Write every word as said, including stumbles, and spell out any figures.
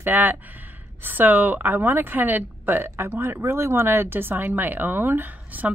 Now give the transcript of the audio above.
That. So I want to kind of, but I want really want to design my own, something.